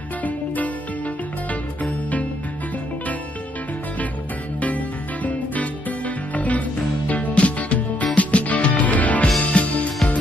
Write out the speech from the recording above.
(no speech)